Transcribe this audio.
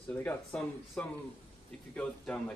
So they got some you could go down like.